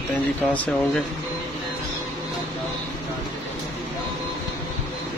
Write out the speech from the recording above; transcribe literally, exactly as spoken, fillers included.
हैं जी कहाँ से होंगे।